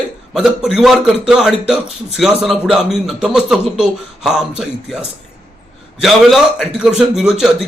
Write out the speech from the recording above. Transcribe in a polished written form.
माझा परिवार करतं आणि त्या सिंहासनापुढे आम्ही नतमस्तक होतो. हा आमचा इतिहास आहे. ज्यावेळेला अँटी करप्शन ब्युरोचे अधिकारी